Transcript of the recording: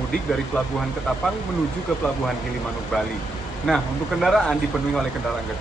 Mudik dari Pelabuhan Ketapang menuju ke Pelabuhan Gilimanuk, Bali. Nah, untuk kendaraan dipenuhi oleh kendaraan.